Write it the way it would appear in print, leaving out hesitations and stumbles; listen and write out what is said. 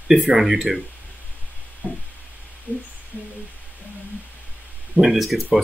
If you're on YouTube. This is When this gets posted.